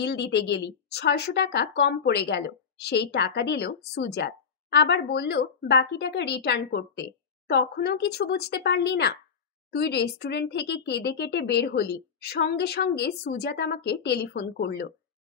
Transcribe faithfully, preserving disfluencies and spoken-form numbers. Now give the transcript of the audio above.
বিল দিতে গেলি, ছয়শো টাকা কম পড়ে গেল। সেই টাকা দিল সুজাত। আবার বলল বাকি টাকা রিটার্ন করতে। তখনও কিছু বুঝতে পারলি না? তুই রেস্টুরেন্ট থেকে কেঁদে কেটে বের হলি, সঙ্গে সঙ্গে সুজাত আমাকে টেলিফোন করলো।